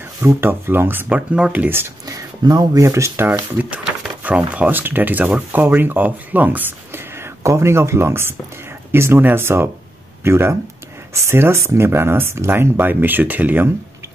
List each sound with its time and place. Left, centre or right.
0.4 s speech: right
1.0 s speech: centre
2.4 s speech: right
2.8 s speech: right
3.5 s a sound: right
4.5 s speech: right